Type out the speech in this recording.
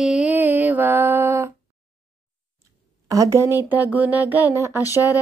ಅಗಣಿತ ಗುಣಗಣ.